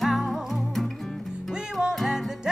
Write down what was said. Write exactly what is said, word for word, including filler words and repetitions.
Town. We won't let the